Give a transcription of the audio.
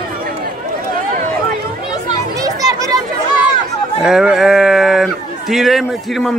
Tira uma.